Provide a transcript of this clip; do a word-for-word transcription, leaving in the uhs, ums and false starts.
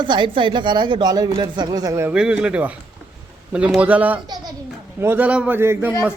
Side साईडला करा की डॉलर बिलर सगळं सगळं वेगवेगळं ठेवा, म्हणजे मोजाला मोजाला म्हणजे एकदम मस्त.